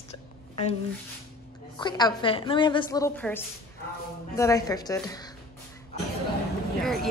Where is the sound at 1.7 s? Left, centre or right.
Centre.